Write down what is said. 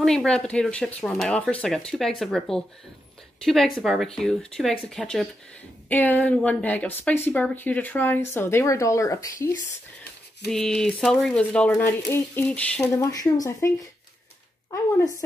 No name brand potato chips were on my offer, so I got 2 bags of Ripple, 2 bags of barbecue, 2 bags of ketchup, and 1 bag of spicy barbecue to try. So they were $1 a piece. The celery was $1.98 each, and the mushrooms, I think, I want to